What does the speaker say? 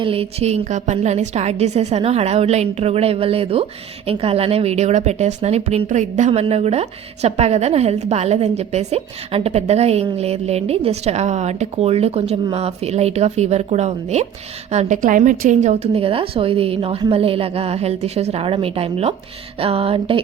లేచి ఇంకా పనులన్నీ స్టార్ట్ చేసేసాను. హడావుడిలో ఇంట్రో కూడా ఇవ్వలేదు, ఇంకా అలానే వీడియో కూడా పెట్టేస్తున్నాను. ఇప్పుడు ఇంట్రో ఇద్దామన్నా కూడా చెప్పా కదా నా హెల్త్ బాగాలేదని చెప్పేసి. అంటే పెద్దగా ఏం లేదులేండి, జస్ట్ అంటే కోల్డ్ కొంచెం లైట్గా ఫీవర్ కూడా ఉంది. అంటే క్లైమేట్ చేంజ్ అవుతుంది కదా, సో ఇది నార్మల్ ఇలాగా హెల్త్ ఇష్యూస్ రావడం ఈ టైంలో. అంటే.